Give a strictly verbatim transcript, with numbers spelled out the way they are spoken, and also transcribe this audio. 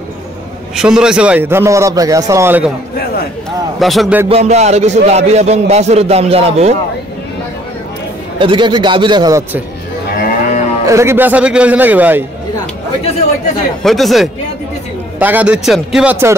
সুন্দর হয়েছে ভাই, ধন্যবাদ আপনাকে। আসসালামু আলাইকুম। দর্শক দেখবো আমরা আরো কিছু গাভী এবং বাছুরের দাম জানাবো। এদিকে একটি গাভী দেখা যাচ্ছে, এটা কি বেচা বিক্রি হয়েছে নাকি ভাই? হইতেছে, টাকা দিচ্ছেন। কি বাচ্চা?